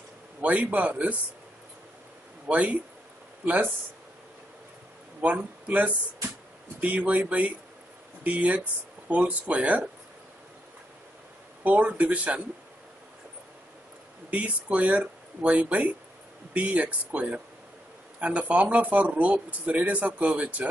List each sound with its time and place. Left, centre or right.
0.4 s speech: right
2.5 s speech: right
5.2 s speech: right
11.6 s speech: right
14.3 s speech: right